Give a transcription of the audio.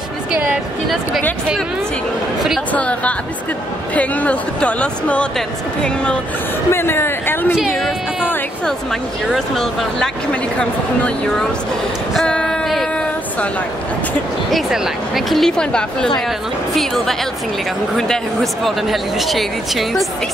Pina skal væk penge. Butikken. Fordi jeg har taget arabiske penge med, dollars med og danske penge med. Men alle mine euros, og så havde jeg ikke taget så mange euros med. Hvor langt kan man lige komme for 100 euros? Så langt. Ikke så langt. Man kan lige få en vaffel eller et eller andet. Fie ved, hvor alting ligger. Hun kunne endda huske, hvor den her lille shady change.